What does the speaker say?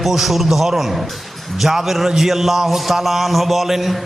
পশুর ধরন। জাবের রাদিয়াল্লাহু তাআলা আনহু বলেন,